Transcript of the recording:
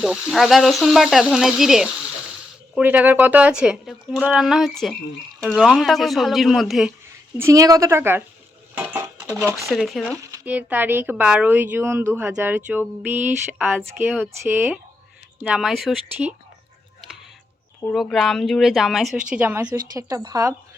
আদা রসুন বাটা, ধনে জিরে 20 টাকার কত আছে? এটা কুমড়ো রান্না হচ্ছে, রংটা সবজির মধ্যে। ঝিঙে কত টাকার? বক্সে রেখে দাও। এর তারিখ 12ই জুন 2024। আজকে হচ্ছে জামাই ষষ্ঠী। পুরো গ্রাম জুড়ে জামাই ষষ্ঠী জামাই ষষ্ঠী একটা ভাব।